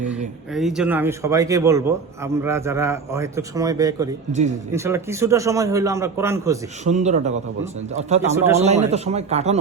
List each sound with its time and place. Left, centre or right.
0.5 s a man's voice: centre
4.3 s a man's voice: right
4.7 s a man's voice: centre
6.8 s a man's voice: right